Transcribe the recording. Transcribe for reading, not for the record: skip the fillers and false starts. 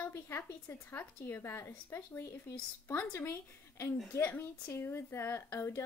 I'll be happy to talk to you about, especially if you sponsor me and get me to the